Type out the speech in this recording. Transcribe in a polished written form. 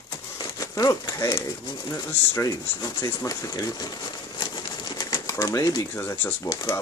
They're okay. They're strange. They don't taste much like anything. Or maybe because I just woke up.